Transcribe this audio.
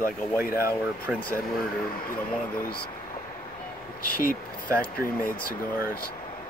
Like a White Owl or Prince Edward, or one of those cheap factory-made cigars.